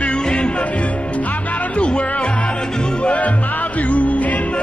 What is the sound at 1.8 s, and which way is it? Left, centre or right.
Music, left.